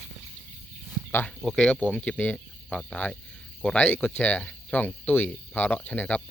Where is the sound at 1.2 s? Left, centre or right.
Centre.